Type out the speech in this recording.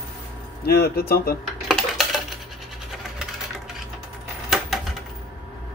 Yeah, it did something.